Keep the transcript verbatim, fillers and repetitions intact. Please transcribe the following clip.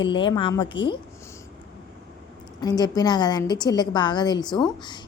చెల్లె మా అమ్మకి. నేను చెప్పినా కదండి, చెల్లెకి బాగా తెలుసు.